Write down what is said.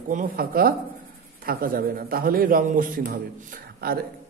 কোনো ফাঁকা থাকা যাবে না, তাহলেই রং মসৃণ হবে। আর